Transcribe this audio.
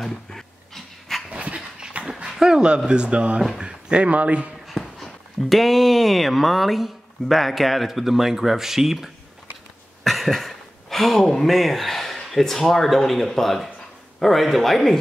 I love this dog. Hey, Molly. Damn, Molly. Back at it with the Minecraft sheep. Oh man, it's hard owning a pug. All right, the lightning.